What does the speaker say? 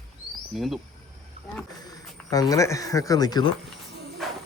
നീന്തും. അങ്ങനെ ഒക്കെ നിൽക്കുന്നു.